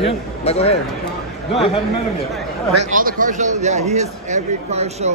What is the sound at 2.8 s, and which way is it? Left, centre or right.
A man's voice, right.